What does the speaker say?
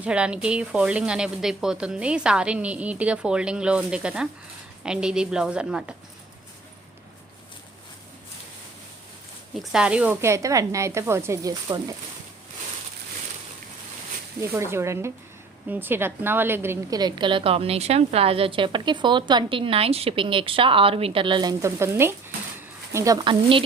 చూపించడానికి ఫోల్డింగ్ అనేది పోతుంది. సారీ నీట్గా ఫోల్డింగ్లో ఉంది కదా. అండ్ ఇది బ్లౌజ్ అనమాట. మీకు శారీ ఓకే అయితే వెంటనే అయితే పర్చేజ్ చేసుకోండి. ఇది కూడా చూడండి, మంచి రత్నావళి గ్రీన్కి red colour combination. Price వచ్చేటప్పటికి 429, షిప్పింగ్ ఎక్స్ట్రా. 6 మీటర్ల లెంత్ ఉంటుంది. ఇంకా అన్నిటి.